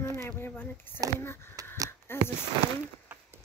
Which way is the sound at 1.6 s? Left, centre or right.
Right.